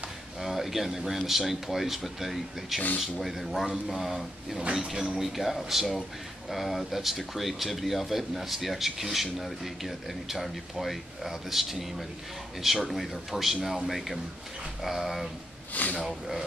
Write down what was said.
Again, they ran the same plays, but they changed the way they run them, week in and week out. So that's the creativity of it, and that's the execution that you get anytime you play this team. And certainly their personnel make them,